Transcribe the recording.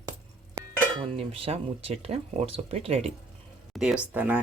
ಒಂದು ನಿಮಿಷ ಮುಚ್ಚಿಟ್ರೆ ಓಟ್ಸ್ ಉಪ್ಪಿಟ್ಟು ರೆಡಿ. ದೇವಸ್ಥಾನ.